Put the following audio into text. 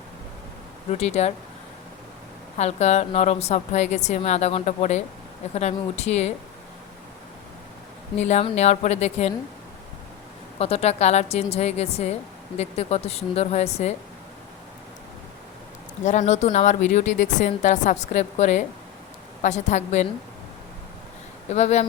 রুটিটার হালকা নরম সফট হয়ে গেছে। আমি আধা ঘন্টা পরে এখন আমি উঠিয়ে নিলাম। নেওয়ার পরে দেখেন কতটা কালার চেঞ্জ হয়ে গেছে, দেখতে কত সুন্দর হয়েছে। যারা নতুন আমার ভিডিওটি দেখছেন তারা সাবস্ক্রাইব করে পাশে থাকবেন। এভাবে আমি।